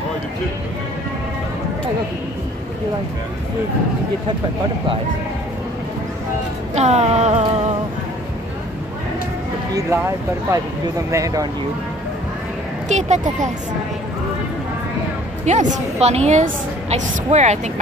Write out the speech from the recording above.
Oh, I do too. Hey, look, you get touched by butterflies. Oh. You see live butterflies and feel them land on you. Dear butterflies. You know what's funny is, I swear I think my